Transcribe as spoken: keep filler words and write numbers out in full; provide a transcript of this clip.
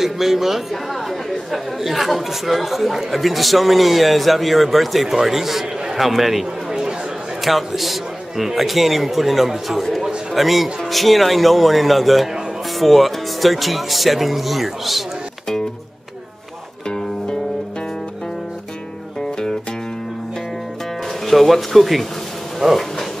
Ik meemaak in grote vreugde. I've been to so many uh, Xaviera birthday parties. How many? Countless. Mm. I can't even put a number to it. I mean, she and I know one another for thirty-seven years. So what's cooking? Oh.